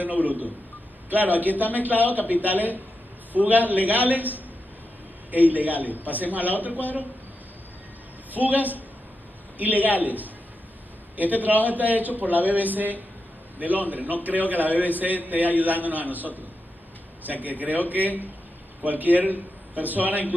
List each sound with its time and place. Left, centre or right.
0.0 s a man's voice: right
8.3 s a man's voice: right